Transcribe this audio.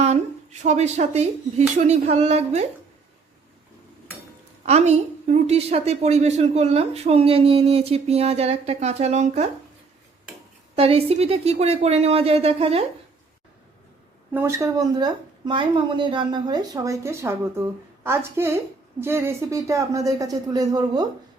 নান সবের সাথেই ভীষণই ভালো লাগবে। আমি রুটির সাথে পরিবেশন করলাম, সঙ্গে নিয়ে নিয়েছি পেঁয়াজ আর একটা কাঁচা লঙ্কা। তার রেসিপিটা কি করে করে নেওয়া যায় দেখা যায়। নমস্কার বন্ধুরা, মায়ের মামুনির রান্নাঘরে সবাইকে স্বাগত। আজকে যে রেসিপিটা আপনাদের কাছে তুলে ধরবো